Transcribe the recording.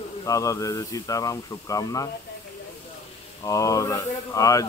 सादर जय जय सीताराम, शुभकामना। और आज।